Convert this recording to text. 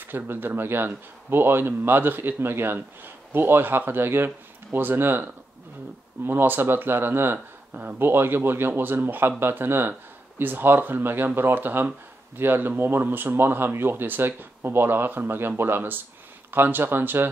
Fikr bildirmagan, bu oyni madh etmagan, bu oy haqidagi o'zini munosabatlarini, bu oyga bo'lgan o'zini muhabbatini izhor qilmagan birorta ham deyarli mo'min musulmon ham yo'q desak mubolag'a qilmagan bo'lamiz. Qancha-qancha.